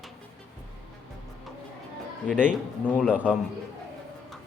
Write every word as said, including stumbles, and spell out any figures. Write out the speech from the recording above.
விடை நூலகம்.